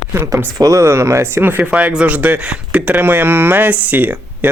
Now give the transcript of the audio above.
Ну, там сфолили на Месі. Ну, FIFA, як завжди, підтримує Месі. Я